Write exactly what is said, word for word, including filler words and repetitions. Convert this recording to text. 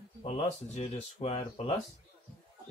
Plus z square plus.